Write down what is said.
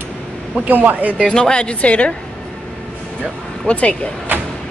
We can watch. There's no agitator. Yep. We'll take it.